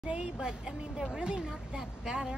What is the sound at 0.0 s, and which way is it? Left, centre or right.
Speech, right.